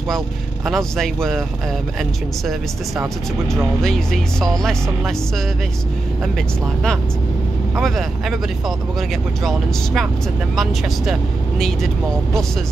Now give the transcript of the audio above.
Well, and as they were entering service, they started to withdraw these. These saw less and less service and bits like that. However, everybody thought they were going to get withdrawn and scrapped, and then Manchester needed more buses.